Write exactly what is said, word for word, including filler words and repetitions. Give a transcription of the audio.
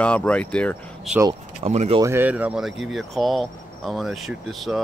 Job right there. So I'm gonna go ahead and I'm gonna give you a call. I'm gonna shoot this uh,